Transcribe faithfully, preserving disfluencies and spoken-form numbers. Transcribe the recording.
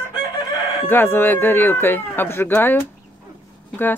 Газовой горелкой обжигаю газ.